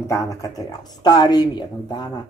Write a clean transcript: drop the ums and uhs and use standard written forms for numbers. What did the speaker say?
Dana kada ja ostarim, jednog dana.